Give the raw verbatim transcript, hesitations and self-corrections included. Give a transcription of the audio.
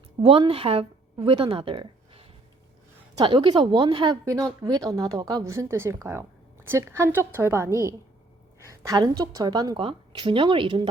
One half with another. 자, 여기서 one half with another가 무슨 뜻일까요? 즉, 한쪽 절반이 다른 쪽 절반과 균형을 이룬다.